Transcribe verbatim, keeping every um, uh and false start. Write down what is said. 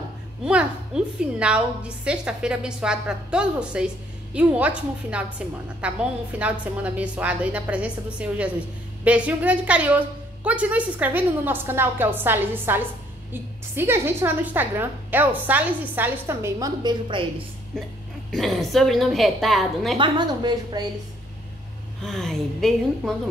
Uma, um final de sexta-feira abençoado para todos vocês e um ótimo final de semana, tá bom? Um final de semana abençoado aí na presença do Senhor Jesus. Beijinho grande e carinhoso. Continue se inscrevendo no nosso canal, que é o Sales e Sales. E siga a gente lá no Instagram, é o Sales e Sales também. Manda um beijo pra eles. Sobrenome retado, né? Mas manda um beijo pra eles. Ai, beijo não mando.